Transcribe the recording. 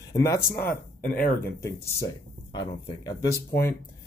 And that's not an arrogant thing to say, I don't think. At this point,